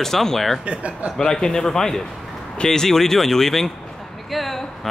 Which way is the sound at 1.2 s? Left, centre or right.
Centre.